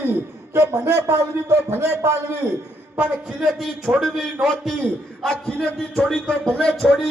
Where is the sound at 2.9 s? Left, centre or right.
Right.